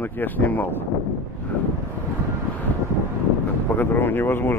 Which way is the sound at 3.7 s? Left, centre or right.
Left.